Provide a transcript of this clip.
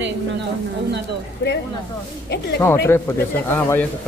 Tres, no, una, dos. Una, dos. No, tres podría ser. Ah, vaya, este está.